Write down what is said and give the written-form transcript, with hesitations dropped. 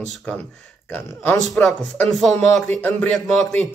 Ons kan aanspraak of inval maak nie, inbreuk maak nie.